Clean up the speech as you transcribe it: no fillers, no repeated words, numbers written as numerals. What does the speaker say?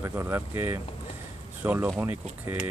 Recordar que son los únicos que